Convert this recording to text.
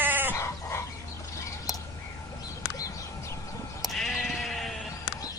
(no speech)